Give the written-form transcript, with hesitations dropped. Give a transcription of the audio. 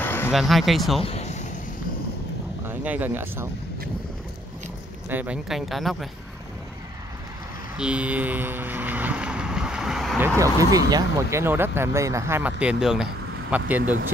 Gần 2 cây số. Đấy, ngay gần ngã 6. Đây bánh canh cá nóc này. Thì giới thiệu quý vị nhé, một cái lô đất này đây là hai mặt tiền đường này, mặt tiền đường.